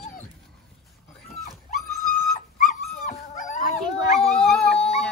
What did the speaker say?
I can't grab these.